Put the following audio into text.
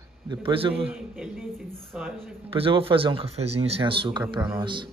Depois eu vou fazer um cafezinho sem açúcar pra nós.